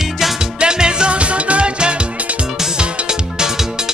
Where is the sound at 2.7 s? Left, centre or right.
Right.